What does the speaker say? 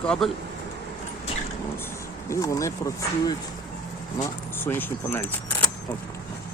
Кабель. Ось. І вони працюють на сонячній панельці. От.